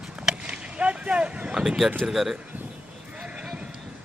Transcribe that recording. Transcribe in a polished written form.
அன்னைக்கு அடிச்சிருக்காரு.